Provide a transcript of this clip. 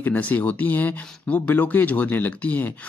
नसें होती हैं वो ब्लॉकेज होने लगती हैं।